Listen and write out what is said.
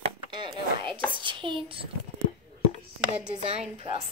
I don't know why I just changed the design process.